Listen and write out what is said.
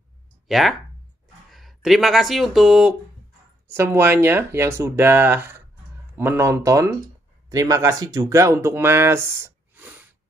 Ya. Terima kasih untuk semuanya yang sudah menonton. Terima kasih juga untuk Mas.